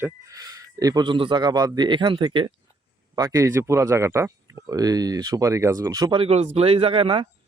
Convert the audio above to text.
এই পর্যন্ত জায়গা বাদ দিয়ে এখান থেকে বাকি এই যে পুরা জায়গাটা, ওই সুপারি গাছগুলো এই জায়গায় না।